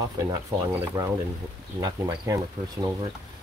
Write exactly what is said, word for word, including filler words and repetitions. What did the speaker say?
And not falling on the ground and knocking my camera person over.